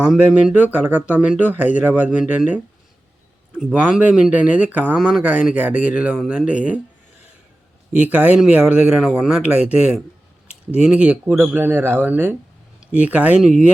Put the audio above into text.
Bombay mint, Calcutta mint, Hyderabad mint అండి. Bombay mint అనేది common coin కేటగిరీలో ఉందండి. ఈ కాయిన్ మీ ఎవరి దగ్గరైనా ఉన్నట్లయితే దీనికి ఎక్కువ డబ్బులు అనేవి రావండి. ఈ కాయిన్.